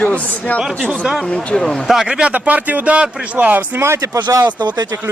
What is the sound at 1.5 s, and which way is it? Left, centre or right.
Speech, centre.